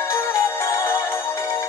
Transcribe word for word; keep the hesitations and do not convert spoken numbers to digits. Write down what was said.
くれた。